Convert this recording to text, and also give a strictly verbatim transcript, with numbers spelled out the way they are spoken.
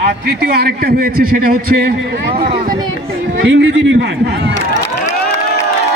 আর তৃতীয় আরেকটা হয়েছে, সেটা হচ্ছে ইংরেজি বিভাগ।